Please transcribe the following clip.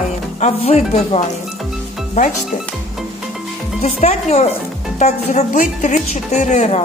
А вибиваємо. Бачите? Достатньо так зробити 3-4 рази.